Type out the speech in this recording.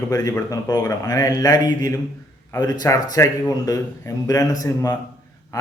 പരിചയപ്പെടുത്തുന്ന പ്രോഗ്രാം, അങ്ങനെ എല്ലാ രീതിയിലും അവർ ചർച്ചയാക്കിക്കൊണ്ട് എമ്പുരാൻ സിനിമ.